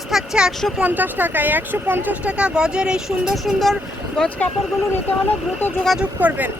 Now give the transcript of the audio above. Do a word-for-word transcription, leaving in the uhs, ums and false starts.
থাকছে একশো পঞ্চাশ টাকায়। একশো পঞ্চাশ টাকা গজের এই সুন্দর সুন্দর গজ কাপড়গুলো নিতে হলে দ্রুত যোগাযোগ করবেন।